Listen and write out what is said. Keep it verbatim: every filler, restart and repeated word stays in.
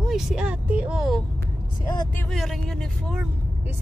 Uy, si ate, oh. Si ate wearing uniform.